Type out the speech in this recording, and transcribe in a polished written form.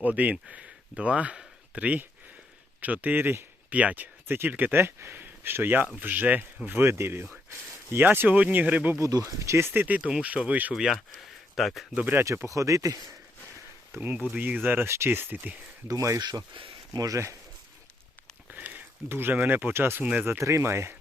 Один, два, три, чотири, п'ять. Це тільки те, що я вже видивив. Я сьогодні гриби буду чистити, тому що вийшов я так добряче походити. Тому буду їх зараз чистити. Думаю, що може дуже мене по часу не затримає.